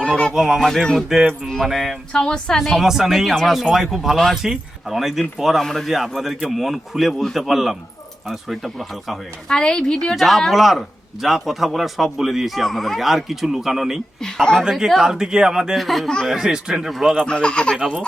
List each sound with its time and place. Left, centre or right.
0.3 s a man's voice: centre
1.3 s a woman's voice: centre
2.1 s a woman's voice: centre
2.8 s a man's voice: centre
9.5 s a woman's voice: centre
10.2 s a man's voice: centre
14.2 s a woman's voice: centre
14.6 s speech: centre
15.8 s a man's voice: centre
17.2 s a woman's voice: centre
17.7 s speech: centre